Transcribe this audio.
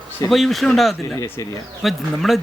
അപ്പോൾ ഈ വിഷയം ഉണ്ടാകത്തില്ല. ശരിയാ. അപ്പം നമ്മുടെ